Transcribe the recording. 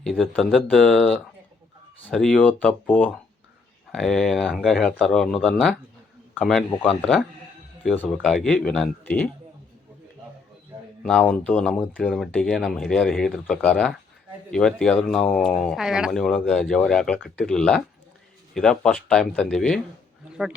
ಇದು ತಂದದ್ದು ಸರಿಯೋ ತಪ್ಪೋ ಏನು ಹಂಗೆ ಹೇಳ್ತಾರೋ ಅನ್ನೋದನ್ನು ಕಮೆಂಟ್ ಮುಖಾಂತರ ತಿಳಿಸ್ಬೇಕಾಗಿ ವಿನಂತಿ. ನಾವಂತೂ ನಮಗೆ ತಿಳಿದ ಮಟ್ಟಿಗೆ ನಮ್ಮ ಹಿರಿಯರು ಹೇಳಿದ್ರ ಪ್ರಕಾರ ಇವತ್ತಿಗಾದರೂ ನಾವು ನಮ್ಮ ಮನೆಯೊಳಗೆ ಜವಾರಿ ಆಕಳ ಕಟ್ಟಿರಲಿಲ್ಲ. ಇದೇ ಫಸ್ಟ್ ಟೈಮ್ ತಂದೀವಿ. ರೊಟ್ಟಿ.